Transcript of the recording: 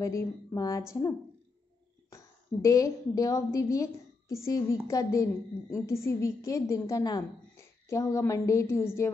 मार्च, है ना। Day of the week, किसी वीक का दिन, किसी वीक के दिन का नाम क्या होगा? Monday, Tuesday.